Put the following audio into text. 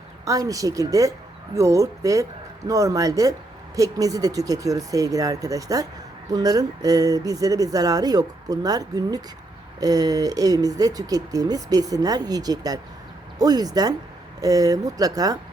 Aynı şekilde yoğurt ve normalde pekmezi de tüketiyoruz sevgili arkadaşlar. Bunların bizlere bir zararı yok. Bunlar günlük evimizde tükettiğimiz besinler, yiyecekler. O yüzden mutlaka.